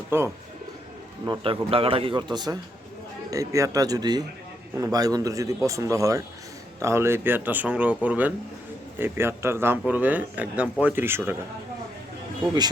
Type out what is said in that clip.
তো নটটা খুব ডাকাডাকি করতেছে। এই পেয়ারটা যদি কোনো ভাই বন্ধুর যদি পছন্দ হয় তাহলে এই পেয়ারটা সংগ্রহ করবেন। এই পেয়ারটার দাম পড়বে একদম 3500 টাকা। খুবই।